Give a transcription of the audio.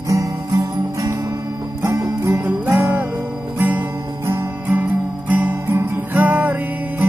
Aku pun berlalu di hari.